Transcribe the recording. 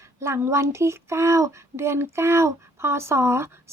หลังวันที่ 9 เดือน 9 พ.ศ.